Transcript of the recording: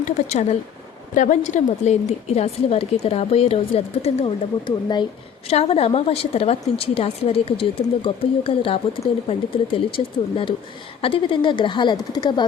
To our channel. ప్రభంజనం మొదలైంది. ఈ రాశుల వారికి ఇక రాబోయే రోజులు అద్భుతంగా ఉండబోతూ ఉన్నాయి. శ్రావణ అమావాస్య తర్వాత నుంచి ఈ రాశి వారి యొక్క జీవితంలో గొప్ప యోగాలు రాబోతున్నాయని పండితులు తెలియజేస్తూ ఉన్నారు. అదేవిధంగా గ్రహాల అధిపతిగా.